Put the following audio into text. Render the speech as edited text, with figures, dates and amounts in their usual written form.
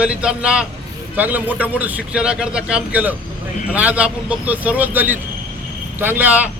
दलितांना चांगलं मोठं मोठं शिक्षणाकरता काम केलं आणि आज आपण बघतो सर्वच दलित चांगल्या.